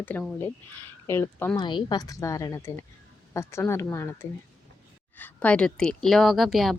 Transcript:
കൂടി എളുപ്പമായി വസ്ത്രധാരണത്തിന്, വസ്ത്രനിർമ്മാണത്തിന്. പരുത്തി. ലോക.